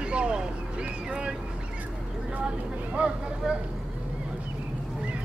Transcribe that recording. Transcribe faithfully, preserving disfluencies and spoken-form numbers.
Balls, two strikes. Here we go.